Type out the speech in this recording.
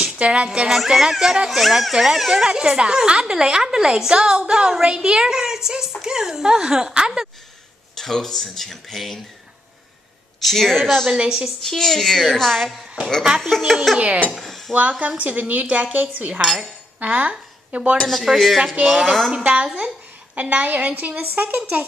Andale, andale, go, go, reindeer. Just go. Toasts and champagne. Cheers. Hey, Bubblicious. Cheers, Cheers. Sweetheart. Happy New Year. Welcome to the new decade, sweetheart. Huh? You're born in the first decade of 2000, and now you're entering the second decade.